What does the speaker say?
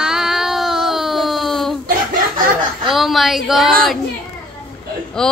Oh my God.